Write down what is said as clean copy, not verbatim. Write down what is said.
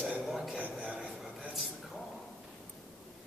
I looked at that, I thought, that's the call.